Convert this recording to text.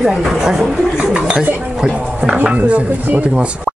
はい。はい。はい。置いてきます。